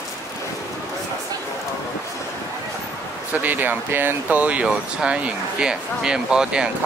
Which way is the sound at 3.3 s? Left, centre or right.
Right.